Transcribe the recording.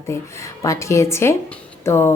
পাঠিয়েছে। তো।